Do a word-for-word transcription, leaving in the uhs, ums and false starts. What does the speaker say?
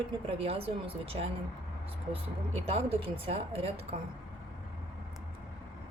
Пров'язуємо звичайним способом. І так до кінця рядка.